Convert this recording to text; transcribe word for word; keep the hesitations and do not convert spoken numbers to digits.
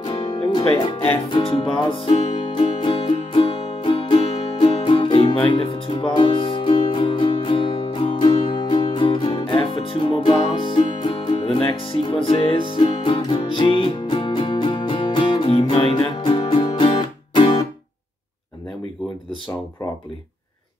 Then we play F for two bars, A minor for two bars, then F for two more bars. Then the next sequence is G, E minor, and then we go into the song properly.